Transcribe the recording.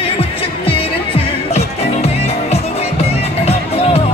What you get into? You can wait for the weekend.